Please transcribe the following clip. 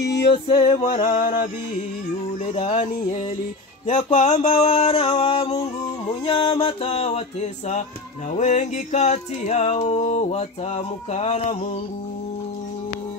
Iliyosemwa na nabii yule Danieli, ya kwamba wana wa Mungu munyama atawatesa, na wengi kati yao watamkana Mungu.